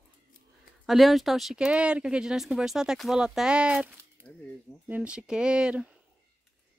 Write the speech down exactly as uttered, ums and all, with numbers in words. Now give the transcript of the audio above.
Ali onde tá o chiqueiro, que aquele dia nós conversamos até com o Volotero. É mesmo. Ali no chiqueiro.